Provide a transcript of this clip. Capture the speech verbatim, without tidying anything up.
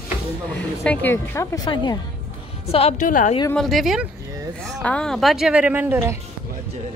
Thank you. I'll be fine here. So Abdullah, you're Maldivian? Yes. Ah, Bajjaveri Mendure.